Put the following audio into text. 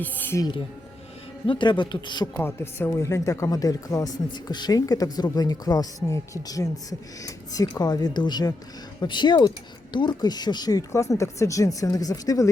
Сірі. Ну, треба тут шукати все. Ой, гляньте, яка модель класна. Ці кишеньки так зроблені класні, які джинси. Цікаві дуже. Взагалі, от турки, що шиють класно, так це джинси. У них завжди великі.